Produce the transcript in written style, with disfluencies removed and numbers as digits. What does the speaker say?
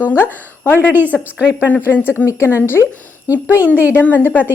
Already subscribe பண்ண ஃப்ரெண்ட்ஸுக்கு மிக்க நன்றி. இப்போ இந்த இடம் வந்து.